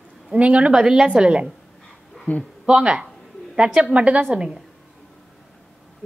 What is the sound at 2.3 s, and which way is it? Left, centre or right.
Speech, left.